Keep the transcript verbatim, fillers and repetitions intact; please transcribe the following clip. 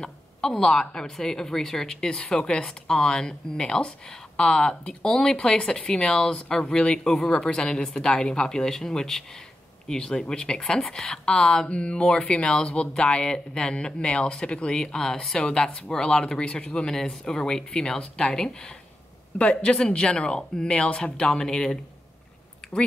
A lot, I would say, of research is focused on males. Uh, the only place that females are really overrepresented is the dieting population, which usually, which makes sense. Uh, more females will diet than males typically. Uh, so that's where a lot of the research with women is overweight females dieting. But just in general, males have dominated